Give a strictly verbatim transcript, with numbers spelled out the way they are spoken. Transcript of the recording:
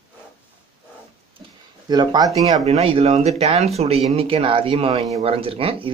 இதில் பார்த்தீங்க அப்படின்னா இதில் வந்து டேன்ஸோட எண்ணிக்கை நான் அதிகமாக வாங்கி வரைஞ்சிருக்கேன்.